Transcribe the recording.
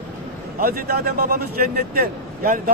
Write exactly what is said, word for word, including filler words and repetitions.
Hazreti Adem babamız cennette. Yani